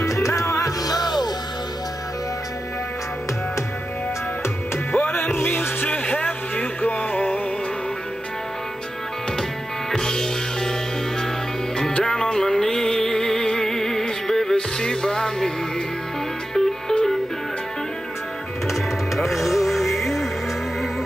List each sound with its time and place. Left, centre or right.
0.0 s music: left
4.9 s music: left
6.0 s a sound: left
9.4 s music: centre
11.7 s music: centre
16.5 s music: centre
18.7 s music: centre